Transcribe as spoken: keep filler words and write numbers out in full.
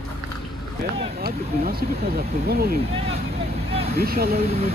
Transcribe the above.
Ya bak abi, bu nasıl bir kaza, kurban olayım. İnşallah ölüm.